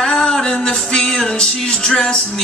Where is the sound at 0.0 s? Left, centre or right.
Centre.